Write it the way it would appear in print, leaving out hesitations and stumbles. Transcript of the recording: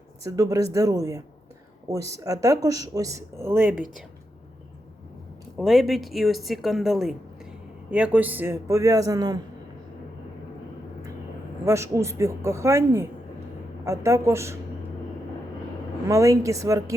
Це добре здоров'я. Ось, а також ось лебідь. Лебідь і ось ці кандали. Якось пов'язано ваш успіх в коханні, а також маленькі сварки.